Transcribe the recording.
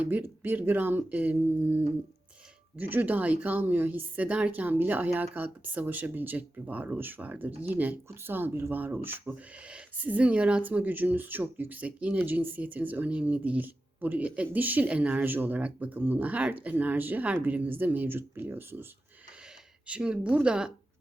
Bir gram gücü dahi kalmıyor hissederken bile ayağa kalkıp savaşabilecek bir varoluş vardır. Yine kutsal bir varoluş bu. Sizin yaratma gücünüz çok yüksek. Yine cinsiyetiniz önemli değil. Bu dişil enerji olarak bakın buna. Her enerji her birimizde mevcut biliyorsunuz. Şimdi burada.